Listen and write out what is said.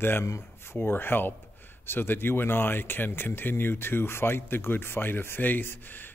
them for help so that you and I can continue to fight the good fight of faith.